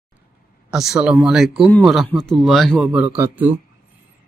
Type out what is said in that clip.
Assalamualaikum warahmatullahi wabarakatuh.